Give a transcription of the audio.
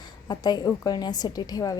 आता उकळण्यासाठी ठेवावे.